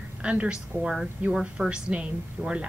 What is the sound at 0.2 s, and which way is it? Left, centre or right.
A woman's voice, centre.